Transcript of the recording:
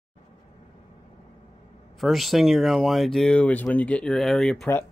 First thing you're going to want to do is when you get your area prep